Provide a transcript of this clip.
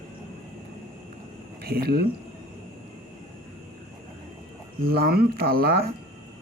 ফেললাম তালা।